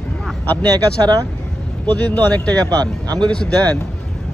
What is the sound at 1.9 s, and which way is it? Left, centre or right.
Speech, left.